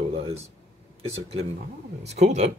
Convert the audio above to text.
What that is. It's a Glimmer. It's cool though.